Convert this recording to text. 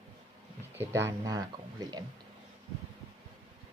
นี่คือด้านหน้าของเหรียญ